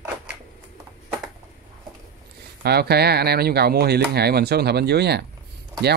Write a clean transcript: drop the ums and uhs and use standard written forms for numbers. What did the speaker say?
Rồi, ok ha, anh em có nhu cầu mua thì liên hệ mình số điện thoại bên dưới nha. Giá.